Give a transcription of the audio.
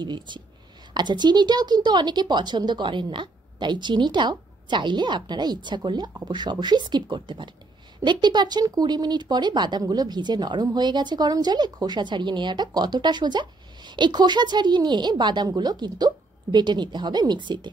দিয়েছি। আচ্ছা, চিনিটাও কিন্তু অনেকে পছন্দ করেন না, তাই চিনিটাও চাইলে আপনারা ইচ্ছা করলে অবশ্যই অবশ্যই স্কিপ করতে পারেন। দেখতে পাচ্ছেন 20 মিনিট পরে বাদামগুলো ভিজে নরম হয়ে গেছে গরম জলে। খোসা ছাড়িয়ে নেওয়াটা কতটা সোজা। এই খোসা ছাড়িয়ে নিয়ে বাদামগুলো কিন্তু বেটে নিতে হবে মিক্সিতে।